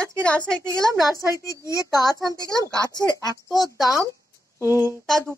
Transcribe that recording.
আজকে নার্সারিতে গেলাম, নার্সারিতে গিয়ে গাছ আনতে গেলাম, গাছের এত দাম, তা।